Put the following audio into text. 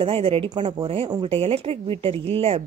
தான் இதை ரெடி பண்ண போகிறேன். உங்கள்கிட்ட எலக்ட்ரிக் பீட்டர் இல்லை.